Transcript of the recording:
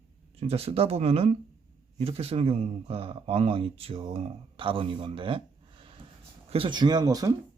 진짜 쓰다 보면은 이렇게 쓰는 경우가 왕왕 있죠. 답은 이건데. 그래서 중요한 것은